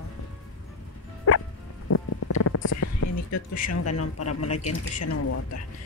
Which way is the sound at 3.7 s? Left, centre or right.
Left.